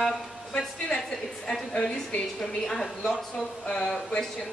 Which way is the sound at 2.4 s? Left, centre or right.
Centre.